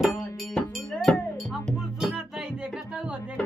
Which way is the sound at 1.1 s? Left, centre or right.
Centre.